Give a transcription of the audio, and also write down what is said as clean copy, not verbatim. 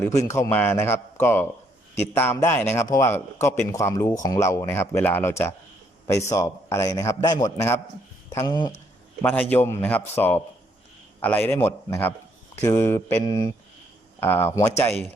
รือเพิ่งเข้ามานะครับ ก็ติดตามได้นะครับ เพราะว่าก็เป็นความรู้ของเรานะครับ เวลาเราจะ ไปสอบอะไรนะครับ ได้หมดนะครับ ทั้งมัธยมนะครับ สอบ อะไรได้หมดนะครับ คือเป็น หัวใจ